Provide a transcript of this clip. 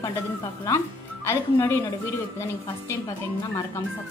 பண்ணுறதுன்னு பார்க்கலாம். அதுக்கு முன்னாடி என்னோடய வீடியோ இப்போ தான் நீங்கள் ஃபஸ்ட் டைம் பார்க்குறீங்கன்னா மறக்காமல்.